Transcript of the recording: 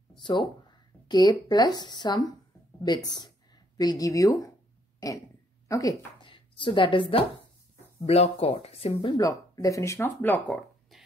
So k plus some bits will give you n. Okay, so that is the block code, simple block definition of block code.